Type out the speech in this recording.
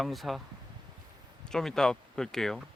장사 좀 이따 뵐게요.